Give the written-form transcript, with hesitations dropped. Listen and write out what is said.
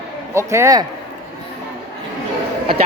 โอเค